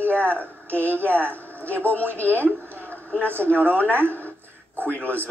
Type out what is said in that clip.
Que ella llevó muy bien, una señorona. Queen Elizabeth.